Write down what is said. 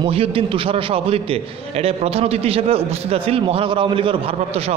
মহিউদ্দিন তুষারর সভাপতিত্বে। এডে প্রধান অতিথি হিসেবে উপস্থিত আছিল মহানগর আওয়ামী লীগর ভারপ্রাপ্ত।